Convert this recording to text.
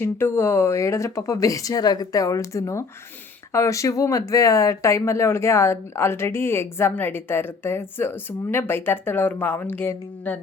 ಚಿಂಟು ಹೇಳಿದ್ರೆ ಪಾಪ ಬೇಜಾರಾಗುತ್ತೆ ಅವಳ್ದು. ಅವಳು ಶಿವು ಮದುವೆ ಟೈಮಲ್ಲಿ ಅವಳಿಗೆ ಆಲ್ರೆಡಿ ಎಕ್ಸಾಮ್ ನಡೀತಾ ಇರುತ್ತೆ. ಸೊ ಸುಮ್ಮನೆ ಬೈತಾ ಇರ್ತಾಳೆ ಅವ್ರ ಮಾವನಿಗೆ, ನಿನ್ನ.